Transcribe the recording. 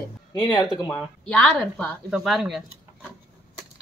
நீனே அறுத்துக்குமா? யார் இருப்பா? இப்ப பாருங்க.